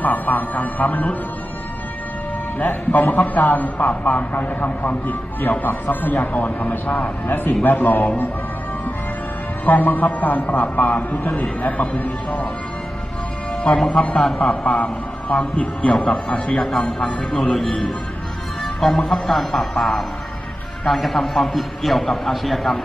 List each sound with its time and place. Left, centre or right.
0.0 s a man's voice: left
2.6 s a man's voice: left
9.7 s a man's voice: left
13.8 s a man's voice: left
20.8 s a man's voice: centre